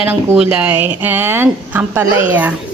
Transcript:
Ng gulay and ampalaya.